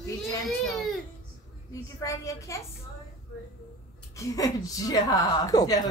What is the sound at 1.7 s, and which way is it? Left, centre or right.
Speech, centre.